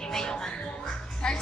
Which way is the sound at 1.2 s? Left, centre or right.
Left.